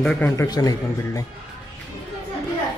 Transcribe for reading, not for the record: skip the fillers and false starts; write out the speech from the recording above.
Under construction आहे पण building.